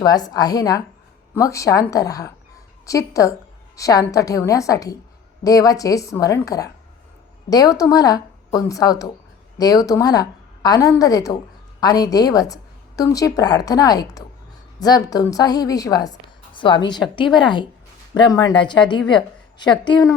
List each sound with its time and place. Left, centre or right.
0.0 s a woman's voice: centre